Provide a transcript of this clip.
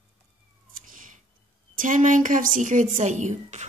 10 Minecraft secrets that you